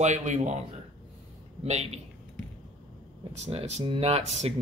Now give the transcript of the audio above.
Slightly longer, maybe. It's not significant.